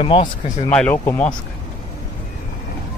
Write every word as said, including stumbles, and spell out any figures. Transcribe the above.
The mosque, this is my local mosque.